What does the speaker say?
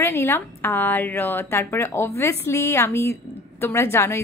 নিলাম। আর তারপরে অবভিয়াসলি আমি, তোমরা জানোই।